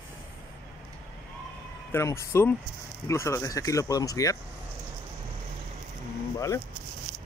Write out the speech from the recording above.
Tenemos zoom, incluso desde aquí lo podemos guiar. Vale.